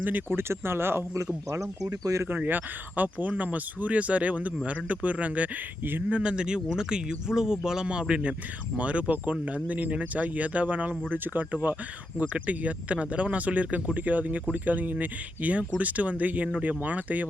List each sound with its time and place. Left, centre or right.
0.0 s speech: right
0.3 s speech: right
2.2 s speech: right
6.2 s speech: right
12.3 s speech: right